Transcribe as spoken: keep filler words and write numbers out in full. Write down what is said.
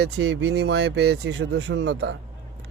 বিনিময়ে পেয়েছি শুধু শূন্যতা।